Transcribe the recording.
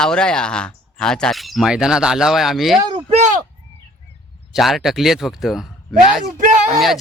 आवरा या. हा हा चाल, मैदानात आला आहे आम्ही. चार टकली आहेत फक्त. मॅच.